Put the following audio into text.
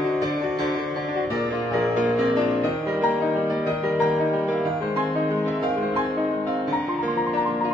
(no speech)